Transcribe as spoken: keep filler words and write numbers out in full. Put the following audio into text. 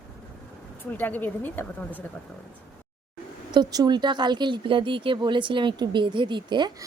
চুলটাকে বেঁধে নিই, তারপর তোমাদের সাথে কথা বলছি। তো চুলটা কালকে লিপিকা দিকে বলেছিলাম একটু বেঁধে দিতে।